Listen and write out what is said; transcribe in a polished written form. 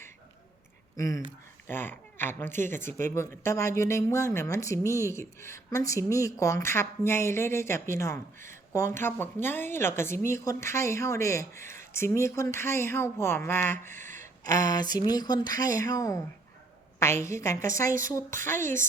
ก็อาจบางทีก็สิไปเบิ่งแต่ว่าอยู่ในเมืองเนี่ยมันสิมีกองทัพใหญ่เลยเดะจ้ะพี่น้องกองทัพบักใหญ่แล้วก็สิมีคนไทยเราเดะสิมีคนไทยเราพร้อมว่า สิมีคนไทยเรา ไปคือกันก็ใส่ชุดไทย